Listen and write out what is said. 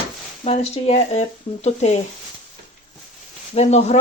У мене ще є тут виноград.